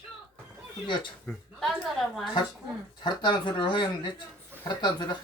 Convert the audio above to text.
그게 참 딴 사람은 안 잘했다는 소리를 하였는데 잘했다는 소리.